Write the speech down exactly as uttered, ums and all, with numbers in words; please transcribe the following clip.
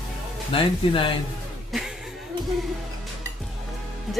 ninety-nine.